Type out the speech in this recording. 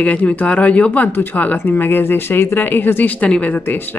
Nyújt arra, hogy jobban tudj hallgatni megérzéseidre és az isteni vezetésre.